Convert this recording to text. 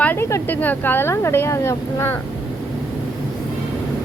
வடிகட்டுங்க அக்கா, அதெல்லாம் கிடையாது அப்படிலாம்.